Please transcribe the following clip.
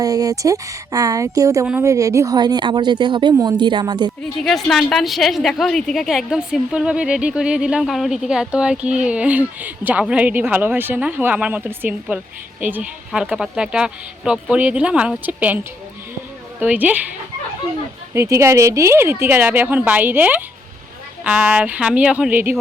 হয়ে গেছে, আর কেউ তেমনভাবে রেডি হয়নি, আবার যেতে হবে মন্দির আমাদের। ঋতিকার স্নান টান শেষ। দেখো ঋতিকাকে একদম সিম্পলভাবে রেডি করিয়ে দিলাম, কারণ ঋতিকা এত আর কি জাবরা রেডি ভালোবাসে না, ও আমার মতন সিম্পল। এই যে হালকা পাতলা একটা টপ পরিয়ে দিলাম, আর হচ্ছে প্যান্ট। তো এই যে ঋতিকা রেডি, ঋতিকা যাবে এখন বাইরে, আর আমি এখন রেডি।